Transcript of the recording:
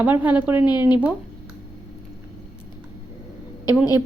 আবার ভালো করে নেড়ে নিব এবং এ